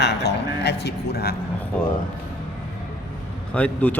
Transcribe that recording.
ของ Active Good ฮะ โอ้โห เฮ้ยดูจ